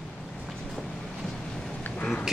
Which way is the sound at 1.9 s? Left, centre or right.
Left.